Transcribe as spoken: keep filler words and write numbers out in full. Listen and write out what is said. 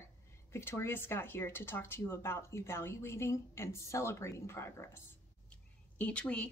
Victoria Scott here to talk to you about evaluating and celebrating progress. Each week,